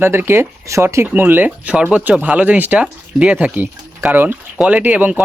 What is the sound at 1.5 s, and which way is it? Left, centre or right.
Speech, centre.